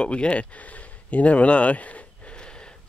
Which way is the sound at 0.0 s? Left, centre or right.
Left.